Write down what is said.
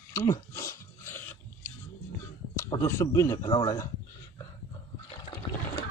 Etu soup bi naphelabo lage.